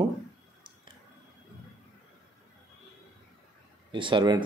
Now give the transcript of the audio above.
ఈ సర్వెంట్.